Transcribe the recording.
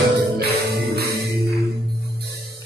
இல்லை.